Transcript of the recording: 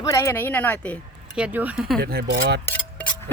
ผู้ใดเห็นไอ้ยินหน่อยๆติเฮ็ดอยู่ เฮ็ดให้บอส